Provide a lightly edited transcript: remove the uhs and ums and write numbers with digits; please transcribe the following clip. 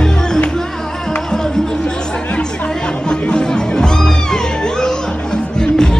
(no speech)